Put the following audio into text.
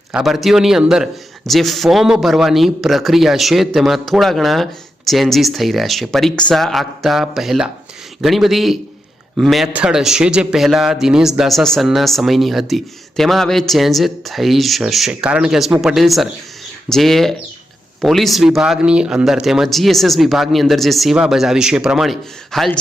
આ ભરતીઓની અંદર જે ફોર્મ ભરવાની પ્રક્રિયા છે તેમાં થોડા ઘણા ચેન્જીસ થઈ રહ્યા છે. પરીક્ષા આપતા પહેલાં ઘણી બધી મેથડ છે જે પહેલાં દિનેશ દાસા સરના સમયની હતી, તેમાં હવે ચેન્જ થઈ જશે, કારણ કે હસમુખ પટેલ સર જે પોલીસ વિભાગની અંદર તેમજ જીએસએસ વિભાગની અંદર જે સેવા બજાવી છે એ પ્રમાણે હાલ.